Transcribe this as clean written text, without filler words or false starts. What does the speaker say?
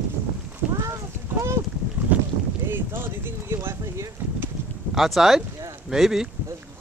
Wow, cold. Hey, Tal, do you think we get Wi-Fi here? Outside? Yeah. Maybe.